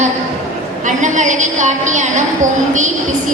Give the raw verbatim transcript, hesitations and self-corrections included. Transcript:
அன்னமழகி, காட்டுயானம், Bommi, PC.